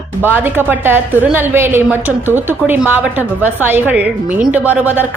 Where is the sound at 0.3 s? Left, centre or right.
Centre.